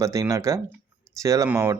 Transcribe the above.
பார்த்தீங்கன்னாக்கா சேலம் மாவட்டம்.